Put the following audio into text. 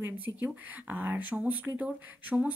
MCQ. আর সংস্কৃতর সমস্ত।